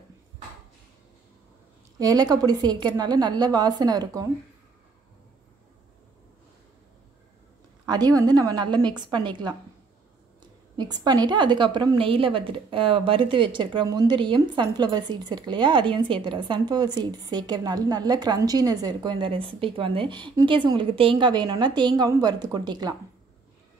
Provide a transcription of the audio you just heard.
ஏலக்காய் பொடி சேர்க்கறதுனால நல்ல வாசனை இருக்கும். அதையும் வந்து நம்ம நல்லா மிக்ஸ் பண்ணிக்கலாம். மிக்ஸ் பண்ணிவிட்டு அதுக்கப்புறம் நெய்யில் வறுத்து வச்சுருக்கிற முந்திரியும் சன்ஃப்ளவர் சீட்ஸ் இருக்கு இல்லையா, அதையும் சேர்த்துறேன். சன்ஃப்ளவர் சீட்ஸ் சேர்க்கறதுனால நல்ல க்ரன்ச்சினஸ் இருக்கும் இந்த ரெசிபிக்கு வந்து. இன்கேஸ் உங்களுக்கு தேங்காய் வேணும்னா தேங்காவும் வறுத்து கொட்டிக்கலாம்.